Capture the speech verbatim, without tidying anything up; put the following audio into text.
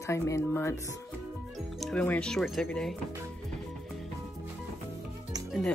Time in months. I've been wearing shorts every day. And then